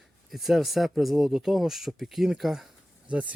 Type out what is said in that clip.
І це все призвело до того, що пекінка зацвіла.